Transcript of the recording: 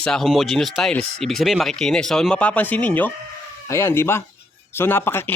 Sa homogeneous tiles. Ibig sabihin makikinis. So mapapansin ninyo, ayan, di ba? So napakakinis.